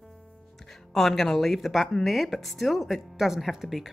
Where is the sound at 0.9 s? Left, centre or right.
Centre.